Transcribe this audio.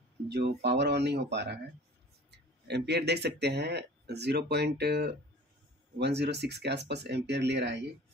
जो power on नहीं हो पा रहा है। एम्पियर देख सकते हैं 0.106 के आसपास एम्पियर ले रहा है ये।